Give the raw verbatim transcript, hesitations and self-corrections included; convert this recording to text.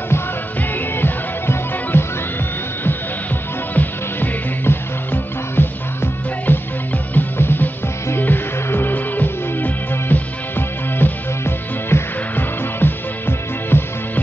(no speech)